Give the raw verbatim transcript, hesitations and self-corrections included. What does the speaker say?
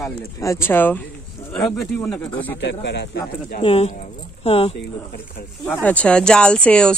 अच्छा। हाँ हाँ अच्छा, जाल से।